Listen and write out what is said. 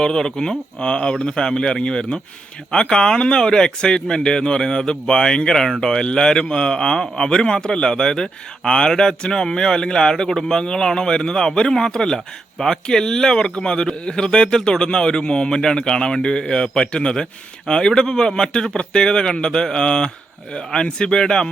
Door തുറക്കുന്നു, അവിടുന്ന് family ഇറങ്ങി വരുന്നു. ആ കാണുന്ന ഒരു എക്സൈറ്റ്മെൻറ്റ് എന്ന് പറയുന്നത് അത് ഭയങ്കരമാണ് കേട്ടോ. എല്ലാവരും അവർ മാത്രമല്ല, അതായത് ആരുടെ അച്ഛനോ അമ്മയോ അല്ലെങ്കിൽ ആരുടെ കുടുംബാംഗങ്ങളാണോ വരുന്നത് അവർ മാത്രമല്ല, ബാക്കി എല്ലാവർക്കും അതൊരു ഹൃദയത്തിൽ തൊടുന്ന ഒരു മോമെന്റാണ് കാണാൻ വേണ്ടി പറ്റുന്നത്. ഇവിടെ ഇപ്പോൾ മറ്റൊരു പ്രത്യേകത കണ്ടത് അൻസിബയുടെ